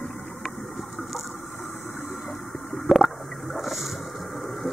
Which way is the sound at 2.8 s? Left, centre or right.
Centre.